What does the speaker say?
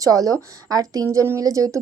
চলো। আর তিনজন মিলে যেহেতু।